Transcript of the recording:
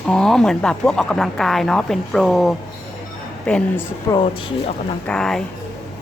อ๋อ เหมือนแบบพวกออกกำลังกายเนาะ เป็นโปรที่ออกกำลังกาย